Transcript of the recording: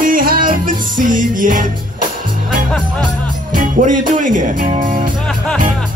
We haven't seen yet. What are you doing here?